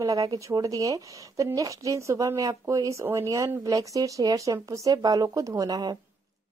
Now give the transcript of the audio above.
लगा के छोड़ दिए। तो नेक्स्ट दिन सुबह में आपको इस onion black seeds hair shampoo से बालों को धोना है।